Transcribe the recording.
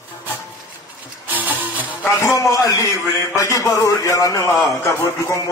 Ka dugumɔgɔ ali wele baji baro diyara ne ma ka bɔ dugumɔ.